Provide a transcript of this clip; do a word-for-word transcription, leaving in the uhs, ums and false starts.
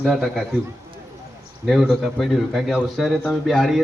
દસ ટકા થયું, નેવું ટકા પડ્યું, કારણ કે અવસરે તમે બે હાડી.